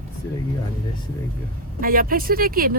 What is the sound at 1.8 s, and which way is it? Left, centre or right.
Speech, right.